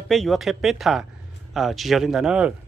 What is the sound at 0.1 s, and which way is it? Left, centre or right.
Speech, centre.